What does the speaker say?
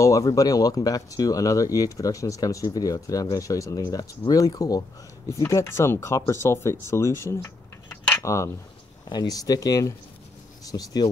Hello everybody and welcome back to another EH Productions chemistry video. Today I'm going to show you something that's really cool. If you get some copper sulfate solution and you stick in some steel